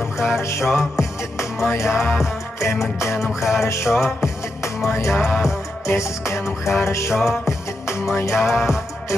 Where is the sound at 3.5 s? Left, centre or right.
Left.